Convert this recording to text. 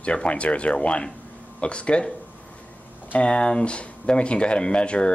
0.001 looks good. And then we can go ahead and measure